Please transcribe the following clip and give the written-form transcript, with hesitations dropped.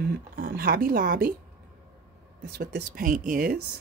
Hobby Lobby. That's what this paint is.